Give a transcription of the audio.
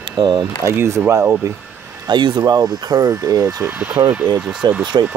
I use the Ryobi. I use the Ryobi curved edge, the curved edge instead of the straight part.